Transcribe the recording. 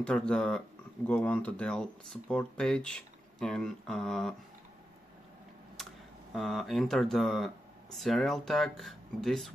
Go on to Dell support page and enter the serial tag. This